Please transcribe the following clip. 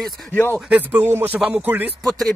Йоу, СБУ, може, вам окуліст потрібен?